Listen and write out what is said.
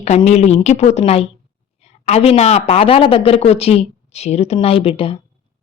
కన్నీళ్లు ఇంకిపోతున్నాయి. అవి నా పాదాల దగ్గరకు వచ్చి చేరుతున్నాయి బిడ్డ.